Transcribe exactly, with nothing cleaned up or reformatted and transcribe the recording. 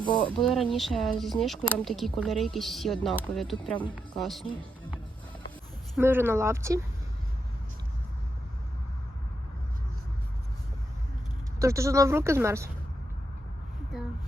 Бо були раніше зі знижкою, там такі кольори якісь всі однакові, тут прям класні. Ми вже на лавці. Тож ти ж знов руки змерз? Да.